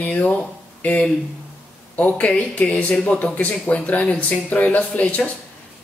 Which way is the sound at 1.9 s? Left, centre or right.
Left.